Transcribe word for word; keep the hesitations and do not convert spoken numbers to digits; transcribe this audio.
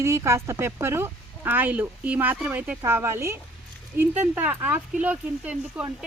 ఇది కాస్త pepper, oil ఈ మాత్రం అయితే కావాలి. ఇంతంత హాఫ్ కిలోకి ఇంత ఎందుకు అంటే.